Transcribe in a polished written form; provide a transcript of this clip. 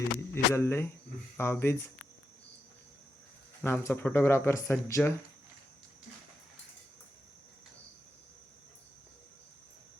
हे चाललंय भाऊबीज. आणि आमचा फोटोग्राफर सज्ज.